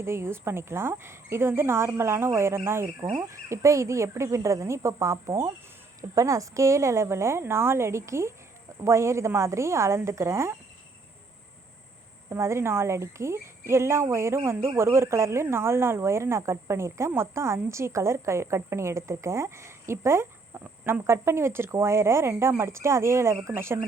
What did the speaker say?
இதை யூஸ் பண்ணிக்கலாம். இது வந்து நார்மலான ஒயரம் தான் இருக்கும். இப்போ இது எப்படி பின்னுறதுன்னு இப்போ பார்ப்போம். இப்போ நான் ஸ்கேல் அளவில் 4 அடிக்கு ஒயர் இது மாதிரி அளந்துக்கிறேன். இது மாதிரி 4 அடிக்கு எல்லா ஒயரும் வந்து ஒரு ஒரு கலர்லேயும் 4 4 ஒயர் நான் கட் பண்ணியிருக்கேன். மொத்தம் 5 கலர் கட் பண்ணி எடுத்திருக்கேன். இப்போ நம்ம கட் பண்ணி வச்சுருக்க ஒயரை ரெண்டாக மடிச்சுட்டு அதே அளவுக்கு மெஷர்மெண்ட்.